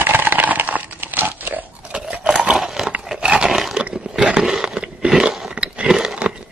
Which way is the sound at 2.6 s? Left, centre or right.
Centre.